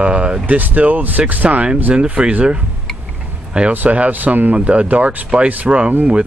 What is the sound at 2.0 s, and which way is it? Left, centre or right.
Speech, right.